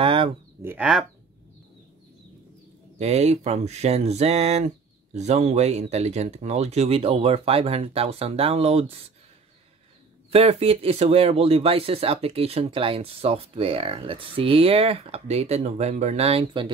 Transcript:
Have the app. Okay, from Shenzhen Zongwei Intelligent Technology with over 500,000 downloads. FairFit is a wearable devices application client software. Let's see here. Updated November 9,